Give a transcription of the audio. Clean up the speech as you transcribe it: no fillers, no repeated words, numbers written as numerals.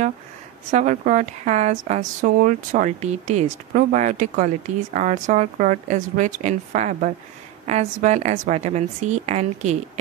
Sauerkraut has a sour, salty taste. Probiotic qualities are sauerkraut is rich in fiber as well as vitamin C and K.